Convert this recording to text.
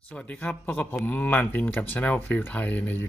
สวัสดีครับพบกับผมมานพินกับ Channel ฟิลไทยใน